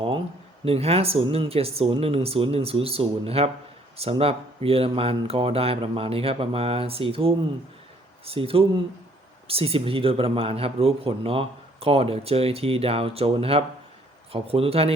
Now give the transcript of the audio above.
150 170 110 100 นะครับสำหรับเยอรมันก็ได้ประมาณนี้ครับ ประมาณ4ทุ่ม4ทุ่ม40นาทีโดยประมาณครับ รู้ผลเนาะก็เดี๋ยวเจอที่ดาวโจนส์นะครับ ขอบคุณทุกท่านที่